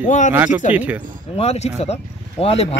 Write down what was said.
उहाँको के थियो? उहाँले ठिक छ त, उहाँले।